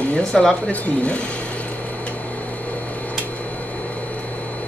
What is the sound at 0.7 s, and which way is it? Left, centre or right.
Speech, left.